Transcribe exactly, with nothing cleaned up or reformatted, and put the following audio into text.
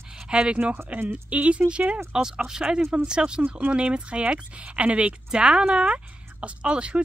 Heb ik nog een etentje als afsluiting van het zelfstandig ondernemen traject. En de week daarna, als alles goed